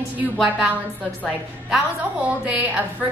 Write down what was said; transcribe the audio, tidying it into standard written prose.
To you what balance looks like. That was a whole day of